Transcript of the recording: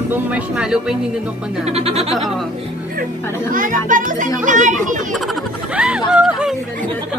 Buong marshmallow pa yung ninunok ko na. Totoo. Para lang manalo dito sa